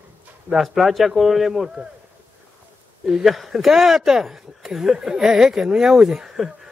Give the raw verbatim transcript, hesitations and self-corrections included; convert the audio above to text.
Dar îți place acolo în Lemurcă? E gata. Gata! Că, e, e, că nu-i aude.